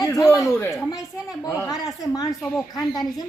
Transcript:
જોવાનું રે. જમાઈ છે ને બહુ સારા છે માણસો, બહુ ખાનદાની છે.